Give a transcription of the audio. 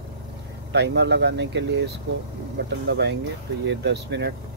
Timer लगाने के लिए इसको बटन दबाएंगे तो ये 10 मिनट।